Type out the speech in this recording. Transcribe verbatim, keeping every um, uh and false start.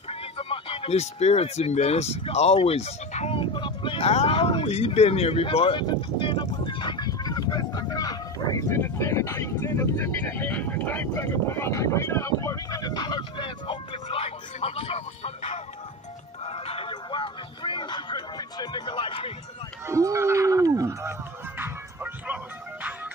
There's spirits in Venice, always. Ow, he's been here before. Ooh.